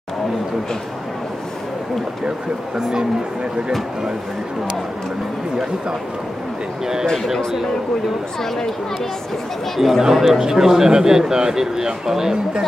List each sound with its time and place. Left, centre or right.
2.8 s speech: centre
9.8 s speech: centre